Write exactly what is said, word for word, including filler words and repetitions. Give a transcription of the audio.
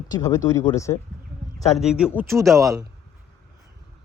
ভাবে তৈরি করেছে, চারিদিক দিয়ে উঁচু দেওয়াল।